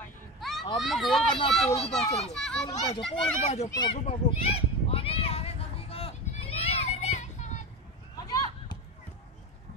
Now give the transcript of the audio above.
आपने गोल करना, पोल के पास चलो, पोल के पास जाओ, पोल के पास जाओ, भागो भागो।